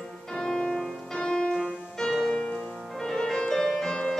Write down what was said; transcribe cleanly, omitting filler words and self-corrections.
(no speech)